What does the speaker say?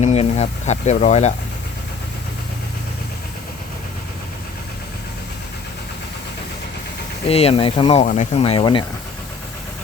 น้ำเงินครับ ขัดเรียบร้อยแล้ว เอ๊ะอันไหนข้างนอกอันไหนข้างในวะเนี่ย